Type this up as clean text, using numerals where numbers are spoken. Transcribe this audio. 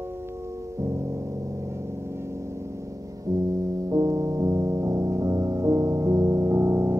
(no speech)